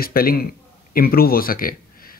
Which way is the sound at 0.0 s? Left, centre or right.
Left.